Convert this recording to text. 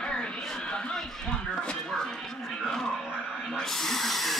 There it is, the ninth wonder of the world. No, I might be interested.